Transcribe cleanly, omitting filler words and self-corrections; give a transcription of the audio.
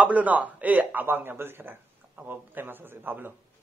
Bablu no, abo ang ya bujikha da. Abo tei masa se Bablu.